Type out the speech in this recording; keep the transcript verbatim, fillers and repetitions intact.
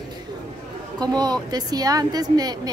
Como decía antes, me, me